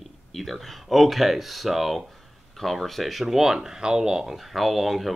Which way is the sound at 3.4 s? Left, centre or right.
Centre.